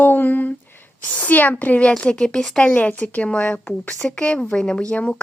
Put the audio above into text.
Всем приветики, пістолетики, мої пупсики. Ви на моєму.